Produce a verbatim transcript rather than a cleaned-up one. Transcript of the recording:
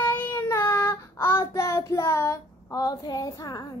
Of the plough of his hand.